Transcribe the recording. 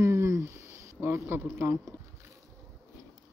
Porca puttana.